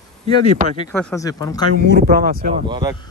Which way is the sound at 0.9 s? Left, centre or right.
Centre.